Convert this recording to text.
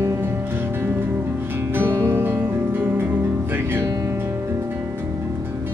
Thank you.